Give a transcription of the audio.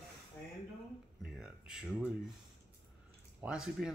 Fandom? Yeah, Chewy. Why is he being